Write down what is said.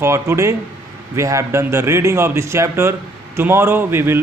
For today, we have done the reading of this chapter. Tomorrow we will